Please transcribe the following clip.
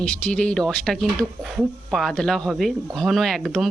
মিষ্টির এই রসটা কিন্তু খুব পাতলা হবে, ঘন একদম।